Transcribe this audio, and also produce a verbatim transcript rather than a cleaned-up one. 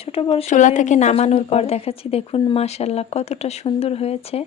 ছোট বড় চুলা থেকে নামানোর পর দেখাচ্ছি, দেখুন মাশাআল্লাহ কতটা সুন্দর হয়েছে।